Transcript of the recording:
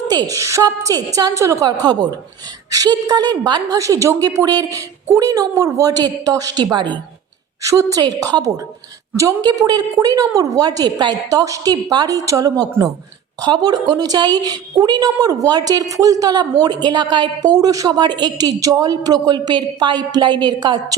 সবচেয়ে চাঞ্চল্যকর খবর, শীতকালীন বানভাসী জঙ্গিপুরের 20 নম্বর ওয়ার্ডের 10টি বাড়ি। সূত্রের খবর, জঙ্গিপুরের 20 নম্বর ওয়ার্ডে প্রায় 10টি বাড়ি জলমগ্ন। খবর অনুযায়ী 20 নম্বর ওয়ার্ডের ফুলতলা মোড় এলাকায় পৌরসভার একটি জল প্রকল্পের পাইপলাইনের কাজ।